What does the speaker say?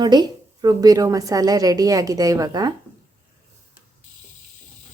ನೋಡಿ, ರುಬ್ಬಿರೋ ಮಸಾಲೆ ರೆಡಿಯಾಗಿದೆ ಇವಾಗ.